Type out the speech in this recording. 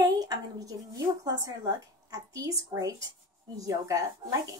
Today I'm going to be giving you a closer look at these great yoga leggings.